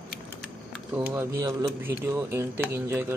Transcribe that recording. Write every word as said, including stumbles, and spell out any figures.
तो अभी आप लोग वीडियो एंड तक एंजॉय कर।